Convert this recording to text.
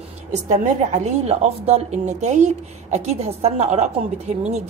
استمر عليه لأفضل النتائج. أكيد هستنى آرائكم، بتهمني.